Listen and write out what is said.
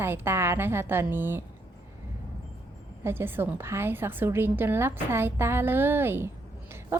ายตานะคะ ตอนนี้ เราจะส่งพายศักดิ์สุรินทร์จนลับสายตาเลย ก็